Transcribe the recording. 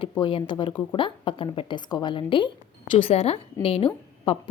పోయేంత వరకు కూడా పక్కన పెట్టేసుకోవాలండి. చూసారా, నేను పప్పు.